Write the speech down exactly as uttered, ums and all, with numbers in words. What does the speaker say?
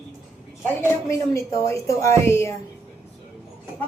Lagi kayong uminom nito. Ito ay uh,